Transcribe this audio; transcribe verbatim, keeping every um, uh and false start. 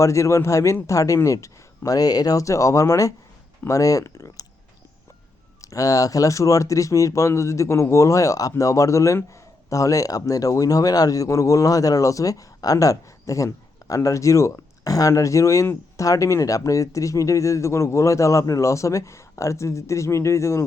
Zero point five in thirty minute মানে এটা হচ্ছে ওভার মানে মানে খেলা শুরু হওয়ার তিরিশ মিনিট পর্যন্ত যদি কোনো গোল হয় আপনি ওভার ধরলেন তাহলে আপনি এটা উইন হবেন আর যদি কোনো গোল না হয় তাহলে লস হবে। আন্ডার দেখেন under zero under zero in thirty minute আপনি যদি তিরিশ মিনিটের ভিতরে যদি কোনো গোল হয় তাহলে আপনি লস হবে, আর যদি তিরিশ মিনিটের ভিতরে কোনো।